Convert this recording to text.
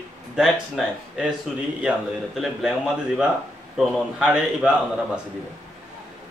That knife, e suri yián loiyóre. Tóile blank mazé ziba pronoun háçe íba onora basi diba.